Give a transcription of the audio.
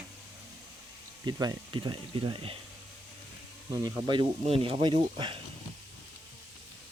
ปิดไว้ปิดไว้ปิดไว้ มือนี้เขาไปดูมือนี้เขาไปดู